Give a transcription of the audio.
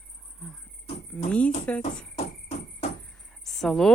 Місяць. Салон.